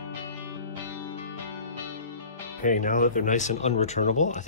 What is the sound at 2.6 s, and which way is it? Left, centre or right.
Speech, left.